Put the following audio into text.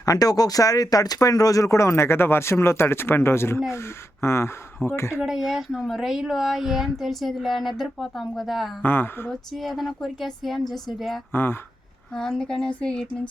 అంటే ఒక్కొక్కసారి తడిచిపోయిన రోజులు కూడా ఉన్నాయి కదా, వర్షంలో తడిచిపోయిన రోజులు. ఉన్నాయి. ఓకే. కొట్టు కూడా వేసినాము. రైలు ఏం తెలిసేదిలే, నిద్రపోతాం కదా, అప్పుడు వచ్చి ఏదైనా కొరికేసి ఏం చేసేది, అందుకనేసి వీటి నుంచి.